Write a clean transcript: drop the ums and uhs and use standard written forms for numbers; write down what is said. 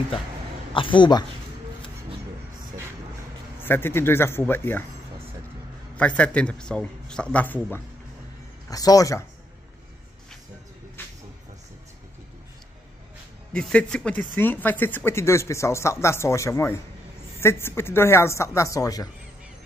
A fuba. 72 a fuba aí, ó. Faz 70, pessoal, da fuba. A soja. De 155 faz 152, pessoal, o saco da soja, mãe. R$ 152 o saco da soja.